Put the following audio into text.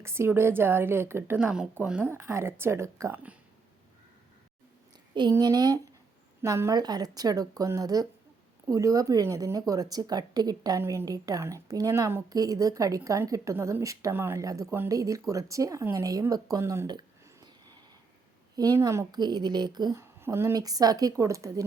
മിക്സിയുടെ ജാറിലേക്കിട്ട് നമുക്കൊന്ന് അരച്ചെടുക്കാം. ഇങ്ങനെ നമ്മൾ അരച്ചെടുക്കുന്നത് ഉലുവ പിഴിഞ്ഞതിന് കുറച്ച് കട്ടി കിട്ടാൻ വേണ്ടിയിട്ടാണ്. പിന്നെ നമുക്ക് ഇത് കടിക്കാൻ കിട്ടുന്നതും ഇഷ്ടമാണല്ലോ, അതുകൊണ്ട് ഇതിൽ കുറച്ച് അങ്ങനെയും വെക്കുന്നുണ്ട്. ഇനി നമുക്ക് ഇതിലേക്ക് ഒന്ന് മിക്സാക്കി കൊടുത്തതിന്.